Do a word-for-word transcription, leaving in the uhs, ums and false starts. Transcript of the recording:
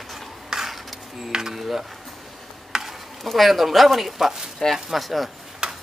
Gila. Emang kelahiran tahun berapa nih, Pak? Saya. Mas, eh.